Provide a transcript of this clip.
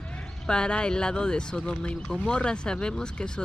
para el lado de Sodoma y Gomorra. Sabemos que